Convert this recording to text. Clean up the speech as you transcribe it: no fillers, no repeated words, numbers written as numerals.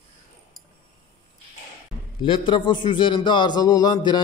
LED trafosu üzerinde arızalı olan direnç.